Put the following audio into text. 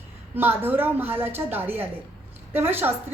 माधवराव महालाच्या दारी आले. तेव्हा शास्त्री.